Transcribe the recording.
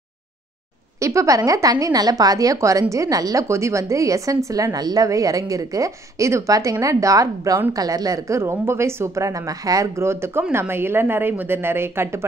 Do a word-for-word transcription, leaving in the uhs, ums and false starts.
இப்போ பாருங்கள், தண்ணி நல்லா பாதியாக குறைஞ்சி நல்லா கொதி வந்து எசன்ஸில் நல்லாவே இறங்கியிருக்கு. இது பார்த்தீங்கன்னா டார்க் ப்ரௌன் கலரில் இருக்குது. ரொம்பவே சூப்பராக நம்ம ஹேர் க்ரோத்துக்கும் நம்ம இளநரை முதிர்நரை கட்டுப்ப.